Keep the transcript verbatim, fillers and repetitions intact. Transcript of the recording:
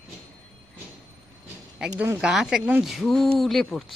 একদম গাছ একদম ঝুলে পড়ছে।